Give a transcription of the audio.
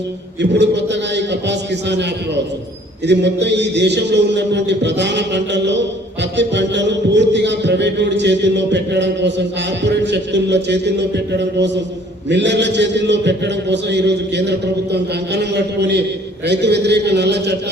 ఇప్పుడు కొత్తగా ఈ కపాస్ కిసాన్ యాప్ కావచ్చు. ఇది మొత్తం ఈ దేశంలో ఉన్నటువంటి ప్రధాన పంటల్లో పత్తి పంటను పూర్తిగా ప్రైవేటు చేతుల్లో పెట్టడం కోసం, కార్పొరేట్ శక్తుల చేతుల్లో పెట్టడం కోసం, మిల్లర్ల చేతుల్లో పెట్టడం కోసం ఈరోజు కేంద్ర ప్రభుత్వం కంకణం కట్టుకొని రైతు వ్యతిరేక నల్ల చట్టాలు.